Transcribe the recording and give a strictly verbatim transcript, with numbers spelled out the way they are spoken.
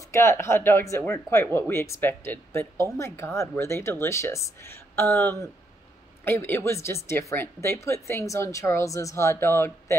Got hot dogs that weren't quite what we expected, but oh my God, were they delicious. Um, it, it was just different. They put things on Charles's hot dog that